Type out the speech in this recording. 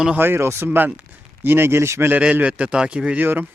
Sonu hayır olsun. Ben yine gelişmeleri elbette takip ediyorum.